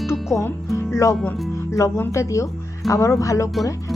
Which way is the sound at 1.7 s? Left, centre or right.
Left.